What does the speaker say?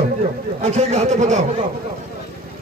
اٺين کي هٿ ٻڌاء.